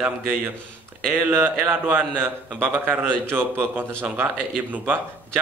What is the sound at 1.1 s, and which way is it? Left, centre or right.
A man's voice, right.